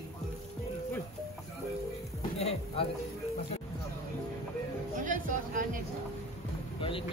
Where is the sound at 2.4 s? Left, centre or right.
Left.